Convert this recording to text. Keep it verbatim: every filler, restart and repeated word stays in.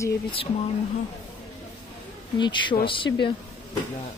Девять манго. Ничего себе. Я.